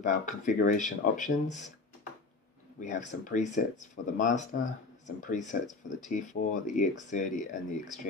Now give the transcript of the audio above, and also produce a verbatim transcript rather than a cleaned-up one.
Our configuration options, we have some presets for the master, some presets for the T four, the E X thirty, and the Extreme.